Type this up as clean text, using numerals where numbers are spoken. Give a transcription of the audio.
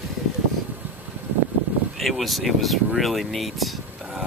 It was really neat.